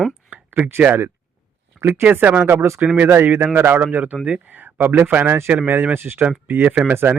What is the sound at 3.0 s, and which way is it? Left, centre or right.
Speech, right.